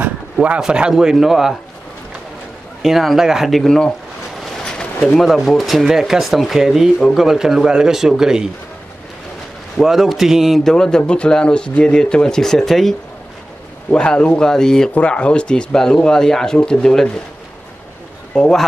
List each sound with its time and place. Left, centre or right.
0.6 s speech: centre
2.8 s a man's voice: centre
3.5 s speech: centre
4.6 s a sound: centre
5.2 s a man's voice: centre
9.8 s a man's voice: centre
10.6 s speech: centre
13.8 s speech: centre
15.0 s speech: left